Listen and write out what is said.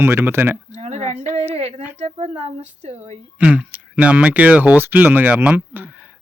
വരുമ്പത്തേനെ. ഞങ്ങള് രണ്ടുപേരും എഴുന്നേറ്റപ്പം താമസിച്ചു പോയി. പിന്നെ അമ്മയ്ക്ക് ഹോസ്പിറ്റലിൽ ഒന്ന് കയറണം.